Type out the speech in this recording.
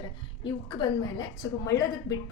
ಈ ಉಕ್ಕು ಬಂದಮೇಲೆ ಸ್ವಲ್ಪ ಮಳ್ಳೋದಕ್ಕೆ ಬಿಟ್ಬಿಟ್ಟು.